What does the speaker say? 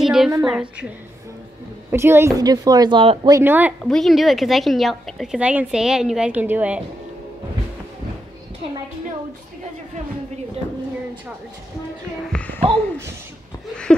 To do floors. We're too lazy to do floors, lava. Wait, no, what? We can do it because I can yell, because I can say it and you guys can do it. Okay, my turn. No, just because you're filming a video doesn't mean you're in charge. My turn. Oh, shoot.